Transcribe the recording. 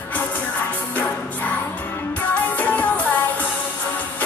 ให้เธอรักฉันหมดใจ Going to your life.